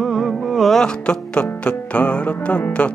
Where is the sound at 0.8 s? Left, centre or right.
Centre.